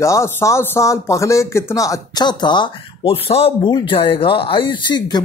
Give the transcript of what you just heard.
7 साल पहले कितना अच्छा था वो सब भूल जाएगा। ऐसी।